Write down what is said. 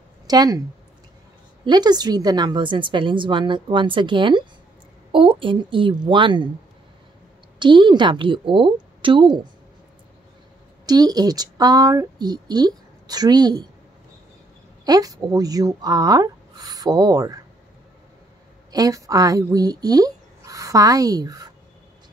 10. Let us read the numbers and spellings once again. ONE 1, TWO 2, THREE 3, FOUR 4, FIVE 5.